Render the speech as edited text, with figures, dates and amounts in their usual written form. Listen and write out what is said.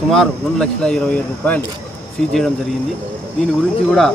సుమారు 2,20,000 రూపాయలు సీజ్ చేయడం జరిగింది. దీని గురించి కూడా.